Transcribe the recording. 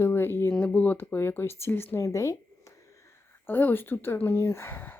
І не було такої якоїсь цілісної ідеї. Але ось тут мені.